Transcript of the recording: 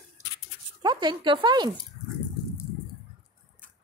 Captain, go find.